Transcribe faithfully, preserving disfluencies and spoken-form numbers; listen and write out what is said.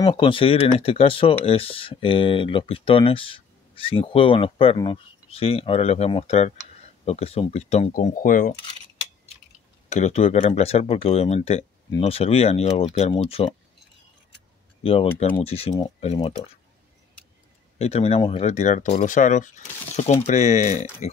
Podemos conseguir en este caso es eh, los pistones sin juego en los pernos, ¿sí? Ahora les voy a mostrar lo que es un pistón con juego, que los tuve que reemplazar porque obviamente no servían, iba a golpear mucho, iba a golpear muchísimo el motor. Ahí terminamos de retirar todos los aros. Yo compré